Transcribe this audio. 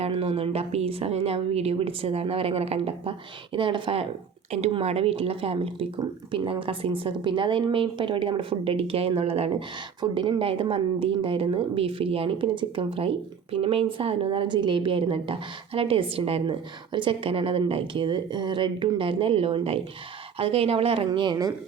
ആണെന്ന് തോന്നുന്നുണ്ട്. അപ്പോൾ ഈ സമയം ഞാൻ വീഡിയോ പിടിച്ചതാണ് അവരങ്ങനെ കണ്ടപ്പോൾ. ഇത് ഞങ്ങളുടെ എന്റെ ഉമ്മാടെ വീട്ടിലെ ഫാമിലി പിക്കും പിന്നെ ഞങ്ങൾ കസിൻസൊക്കെ. പിന്നെ അതിന് മെയിൻ പരിപാടി നമ്മുടെ ഫുഡ് അടിക്കുക എന്നുള്ളതാണ്. ഫുഡിനുണ്ടായത് മന്തി ഉണ്ടായിരുന്നു, ബീഫ് ബിരിയാണി, പിന്നെ ചിക്കൻ ഫ്രൈ, പിന്നെ മെയിൻ സാധനം എന്ന് പറഞ്ഞാൽ ജിലേബി ആയിരുന്നു കേട്ടോ. നല്ല ടേസ്റ്റ് ഉണ്ടായിരുന്നു. ഒരു ചെക്കനാണ് അത് ഉണ്ടാക്കിയത്. റെഡും ഉണ്ടായിരുന്നു, യെല്ലോ ഉണ്ടായി. അത് കഴിഞ്ഞ് അവൾ ഇറങ്ങിയാണ്.